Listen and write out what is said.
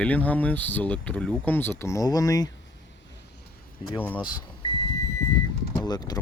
Релінгами, з електролюком, затонований. Є у нас.